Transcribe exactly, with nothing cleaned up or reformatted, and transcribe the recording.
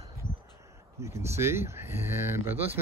You can see, and but let's